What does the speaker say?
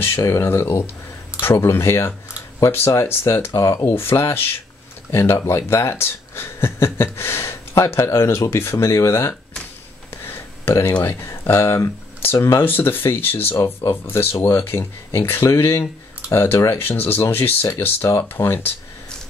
Show you another little problem here. Websites that are all Flash end up like that. iPad owners will be familiar with that. But anyway, so most of the features of this are working, including directions, as long as you set your start point.